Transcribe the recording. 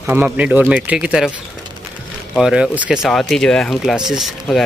हम अपनी डॉर्मेट्री की तरफ, और उसके साथ ही जो है हम क्लासेस वगैरह।